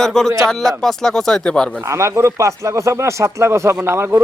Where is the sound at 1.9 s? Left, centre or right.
Right.